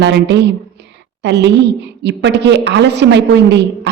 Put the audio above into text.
తల్లి, ఇప్పటికే ఆలస్యమైపోయింది.